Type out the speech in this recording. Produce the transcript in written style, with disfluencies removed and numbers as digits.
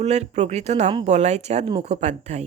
প্রকৃত নাম বলাইচাঁদ মুখোপাধ্যায়।